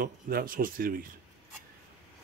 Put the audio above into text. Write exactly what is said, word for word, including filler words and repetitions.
Da sostituito.